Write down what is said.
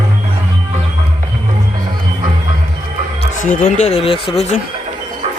CO20 আর ABX রয়েছে।